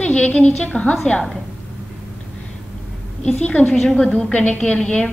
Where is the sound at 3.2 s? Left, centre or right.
Left.